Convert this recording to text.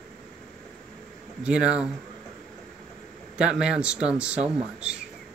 You know, that man's done so much.